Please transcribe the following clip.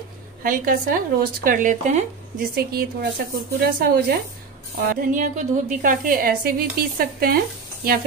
हल्का सा रोस्ट कर लेते हैं, जिससे कि ये थोड़ा सा कुरकुरा सा हो जाए। और धनिया को धूप दिखा के ऐसे भी पीस सकते हैं या फिर।